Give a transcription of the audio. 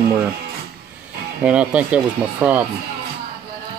Somewhere. And I think that was my problem.